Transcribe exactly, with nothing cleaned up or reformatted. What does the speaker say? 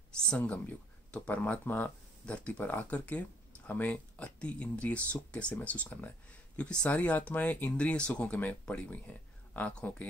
संगम युग। तो परमात्मा धरती पर आकर के हमें अति इंद्रिय सुख कैसे महसूस करना है, क्योंकि सारी आत्माएं इंद्रिय सुखों के में पड़ी हुई हैं, आंखों के।